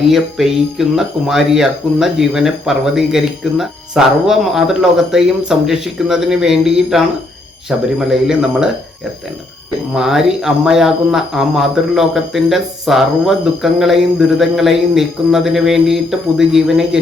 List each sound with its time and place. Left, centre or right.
0.1 s speech: centre
9.9 s speech: centre